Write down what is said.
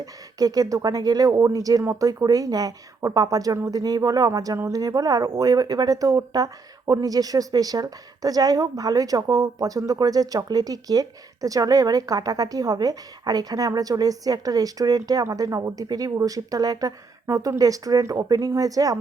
কেকের দোকানে গেলে ও নিজের মতোই করেই নেয়। ওর পাপার জন্মদিনেই বলো, আমার জন্মদিনেই বলো, আর ও এবারে তো ওরটা ওর নিজস্ব স্পেশাল। তো যাই হোক, ভালোই চকো পছন্দ করেছে চকলেটি কেক। তো চলো এবারে কাটাকাটি হবে। আর এখানে আমরা চলে এসেছি একটা রেস্টুরেন্টে, আমাদের নবদ্বীপেরই বুড়ো শিবতলায় একটা নতুন রেস্টুরেন্ট ওপেনিং হয়েছে।